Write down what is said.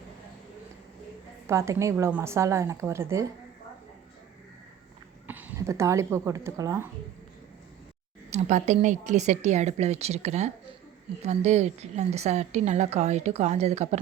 பார்த்திங்கன்னா இவ்வளோ மசாலா எனக்கு வருது. இப்போ தாளிப்பு கொடுத்துக்கலாம். பார்த்திங்கன்னா இட்லி சட்டி அடுப்பில் வச்சுருக்கிறேன். இப்போ வந்து அந்த சட்டி நல்லா காயிட்டு, காஞ்சதுக்கப்புறம்.